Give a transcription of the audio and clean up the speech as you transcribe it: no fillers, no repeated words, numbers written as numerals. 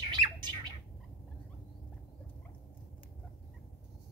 (no speech)